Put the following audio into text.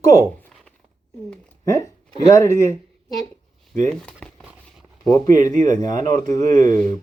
കോ. ഇതാരെഴുതിയേ? ഞാൻ. ഇതേ പോപ്പി എഴുതിയതാ. ഞാൻ ഓർത്തത്.